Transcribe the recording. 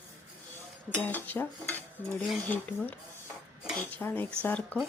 गॅसच्या मिडियम हीटवर हे छान एकसारखं.